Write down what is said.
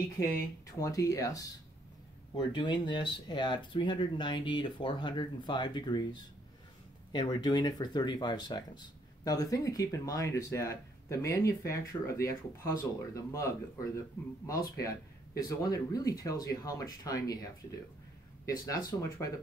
EK20S. We're doing this at 390 to 405 degrees, and we're doing it for 35 seconds. Now, the thing to keep in mind is that the manufacturer of the actual puzzle or the mug or the mouse pad is the one that really tells you how much time you have to do. It's not so much by the